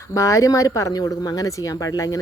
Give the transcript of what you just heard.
ഭാര്യമാർ പറഞ്ഞു കൊടുക്കും, അങ്ങനെ ചെയ്യാൻ പാടില്ല, ഇങ്ങനെ.